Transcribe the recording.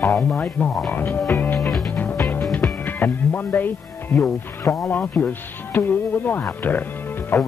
All night long. And Monday, you'll fall off your stool with laughter. Over.